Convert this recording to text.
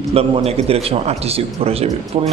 Lan moo nekk direction artistique projet bi pour.